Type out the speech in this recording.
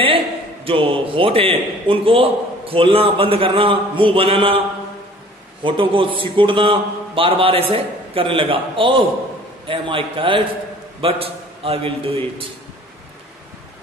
जो होठ हैं उनको खोलना, बंद करना, मुंह बनाना, होठों को सिकुड़ना, बार बार ऐसे करने लगा। Oh, am I cat, but I will do it.